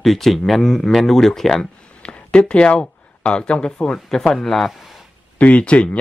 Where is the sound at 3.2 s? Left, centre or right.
Centre.